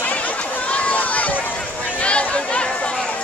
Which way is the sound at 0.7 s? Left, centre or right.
Left.